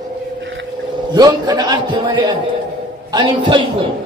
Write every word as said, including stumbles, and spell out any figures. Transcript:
Yoon kana arke malee ani ani hin fayyu.